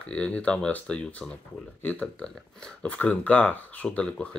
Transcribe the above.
И они там и остаются на поле. И так далее. В Крынках, что далеко ходить.